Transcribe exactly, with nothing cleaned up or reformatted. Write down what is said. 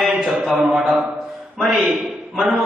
అని చెప్తాం అనమాట. మరి మనము.